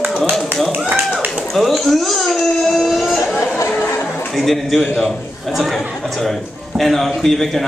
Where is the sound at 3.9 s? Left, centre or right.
Left.